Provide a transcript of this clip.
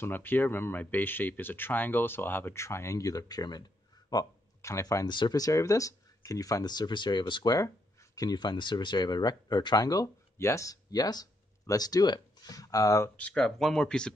One up here, remember my base shape is a triangle, so I'll have a triangular pyramid. Well, can I find the surface area of this? Can you find the surface area of a square? Can you find the surface area of a triangle? Yes, yes, let's do it. Just grab one more piece of